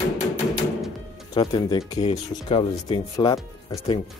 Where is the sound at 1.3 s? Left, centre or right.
Centre.